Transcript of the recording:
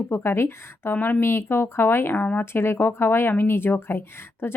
উপকারী। তো আমার মেয়েকেও খাওয়াই, আমার ছেলেকেও খাওয়াই, আমি নিজেও খাই। তো।